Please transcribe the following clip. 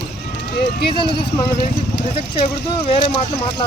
టీచర్ని చూసి మనం రిజెక్ట్ చేయకూడదు, వేరే మాటలు మాట్లాడకూడదు.